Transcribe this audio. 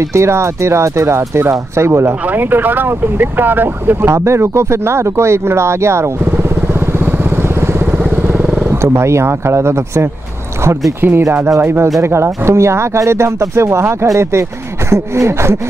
तेरा तेरा तेरा तेरा सही बोला। वहीं पे खड़ा हूँ, तुम दिख कहाँ रहे हो? अबे रुको फिर ना, रुको एक मिनट, आगे आ रहा हूँ। तो भाई यहाँ खड़ा था तब से और दिख ही नहीं रहा था भाई, मैं उधर खड़ा, तुम यहाँ खड़े थे, हम तब से वहाँ खड़े थे।